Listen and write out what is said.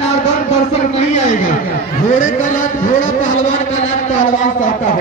दर्शक नहीं आएगा। घोड़े का लात घोड़ा, पहलवान का लात पहलवान सहता है।